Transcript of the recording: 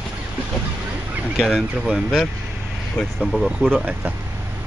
Aquí adentro pueden ver, pues está un poco oscuro, ahí está.